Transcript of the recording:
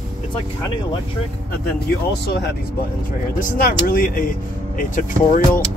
It's like kind of electric, and then you also have these buttons right here. This is not really a tutorial.